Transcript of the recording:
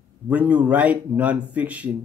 When you write nonfiction,